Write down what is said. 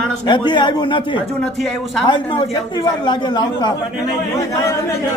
હજી આવ્યું નથી. હજુ નથી આવ્યું. શા માટે નથી ફાઇલમાં કેટલી વાર લાગે લાવતા?